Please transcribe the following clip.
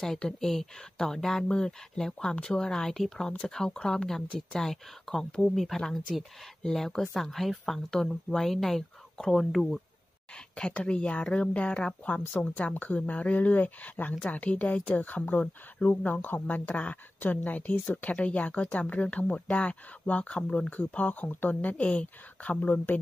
ใจตนเองต่อด้านมืดและความชั่วร้ายที่พร้อมจะเข้าครอบงำจิตใจของผู้มีพลังจิต แล้วก็สั่งให้ฝังตนไว้ในโคลนดูด แคทริยาเริ่มได้รับความทรงจำคืนมาเรื่อยๆ หลังจากที่ได้เจอคำรณลูกน้องของมันตรา จนในที่สุดแคทริยาก็จำเรื่องทั้งหมดได้ว่าคำรณคือพ่อของตนนั่นเอง คำรณเป็น